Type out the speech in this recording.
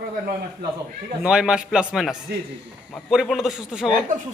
9 মাস plus হবে, ঠিক আছে? 9 মাস প্লাস মাইনাস। জি জি জি। পরিপূর্ণ তো সুস্থ সবল। একদম।